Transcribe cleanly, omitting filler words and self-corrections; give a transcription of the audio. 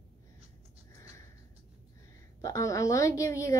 But I'm gonna give you